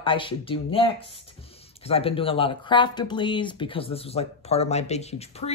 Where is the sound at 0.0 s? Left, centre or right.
Centre.